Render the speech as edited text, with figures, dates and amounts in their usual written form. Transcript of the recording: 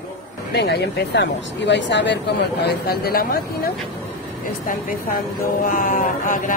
Venga, y empezamos. Y vais a ver cómo el cabezal de la máquina está empezando a grabar.